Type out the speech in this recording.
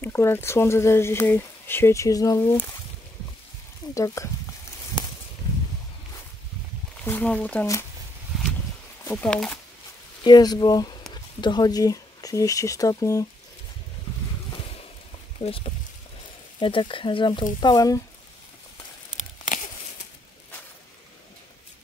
Akurat słońce też dzisiaj świeci znowu. Tak. Znowu ten upał jest, bo dochodzi 30 stopni. Więc ja tak nazywam to upałem.